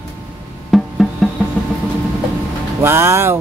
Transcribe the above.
Wow!